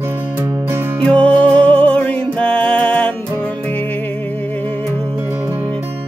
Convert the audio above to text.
You'll remember me.